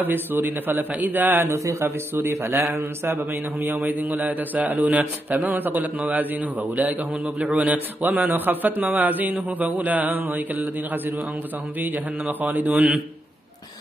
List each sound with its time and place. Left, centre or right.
0.0 s a man's voice: right
1.5 s speech: right
1.9 s a man's voice: right
2.5 s a man's voice: right